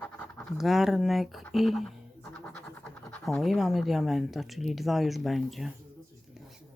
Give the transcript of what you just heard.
Garnek i... O, i mamy diamenta, czyli dwa już będzie.